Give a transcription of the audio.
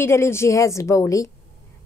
للجهاز البولي.